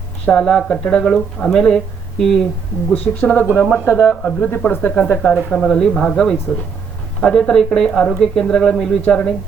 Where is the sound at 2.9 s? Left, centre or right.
Left.